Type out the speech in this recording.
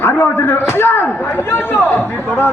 அருவா வச்சிருக்க. ஐயா!